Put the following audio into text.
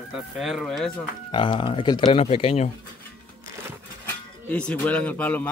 Está perro eso. Ajá, es que el terreno es pequeño. Y si vuelan el palo más.